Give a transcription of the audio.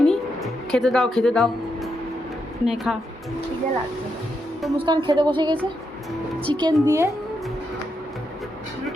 খেতে দাও, খেতে দাও, নে খা। খিদে লাগছে না। তো মুস্কান খেতে বসে গেছে চিকেন দিয়ে।